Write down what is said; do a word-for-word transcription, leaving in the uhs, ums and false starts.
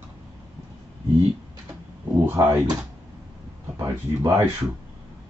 E o raio da parte de baixo.